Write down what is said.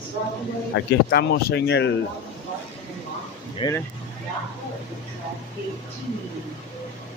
Aquí estamos en el... Mire.